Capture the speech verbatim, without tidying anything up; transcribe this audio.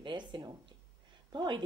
Diverse note. Poi.